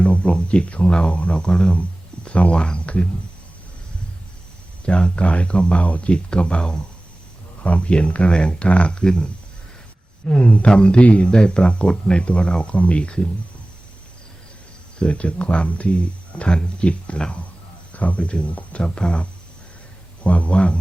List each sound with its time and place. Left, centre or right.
0.0 s speech: left
4.9 s speech: left
11.3 s speech: left
14.9 s speech: left